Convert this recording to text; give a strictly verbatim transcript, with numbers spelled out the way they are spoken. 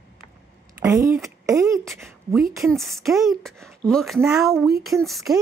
Eight, eight, we can skate. Look now, we can skate.